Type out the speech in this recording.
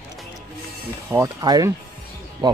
With hot iron. Wow.